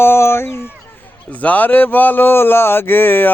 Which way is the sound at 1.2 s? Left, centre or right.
Left.